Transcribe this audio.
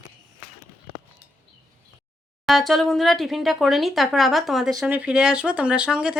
চলো বন্ধুরা, টিফিনটা করে নিই, তারপর আবার তোমাদের সামনে ফিরে আসবো। তোমরা সঙ্গে।